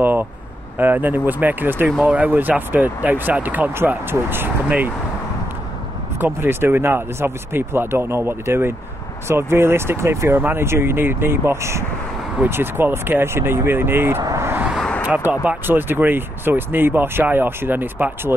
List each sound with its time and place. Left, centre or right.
0.0 s speech: right
6.1 s speech: right
14.2 s vehicle: right
15.0 s speech: right